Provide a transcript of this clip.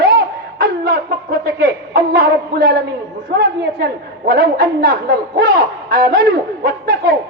আল্লাহর পক্ষ থেকে আল্লাহ রাব্বুল আলামিন ঘোষণা দিয়েছেন, ওয়ালাউ আন্না আহলাল কুরা আমানু ওয়াত্তাকাউ।